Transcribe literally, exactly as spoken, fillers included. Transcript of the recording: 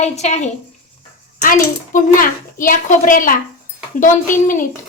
आहे आणि पुन्हा या खोबऱ्याला दोन तीन मिनिट.